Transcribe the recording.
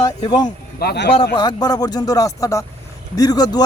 এবং আগবাড়া পর্যন্ত রাস্তাটা দীর্ঘ 2।